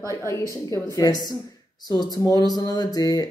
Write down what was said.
Are you secure with Yes. So tomorrow's another day.